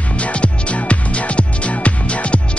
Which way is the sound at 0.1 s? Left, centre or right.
Left.